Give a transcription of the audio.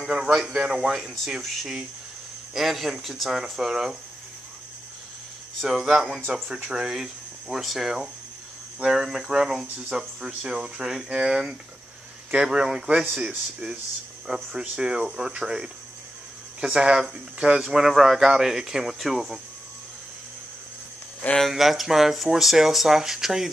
I'm going to write Vanna White and see if she and him could sign a photo. So that one's up for trade or sale. Larry McReynolds is up for sale or trade, and Gabriel Iglesias is up for sale or trade. Because whenever I got it, it came with two of them. And that's my for sale slash trade.